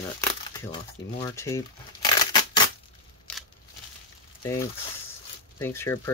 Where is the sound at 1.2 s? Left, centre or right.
Centre.